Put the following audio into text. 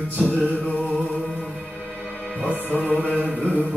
채로 passalone.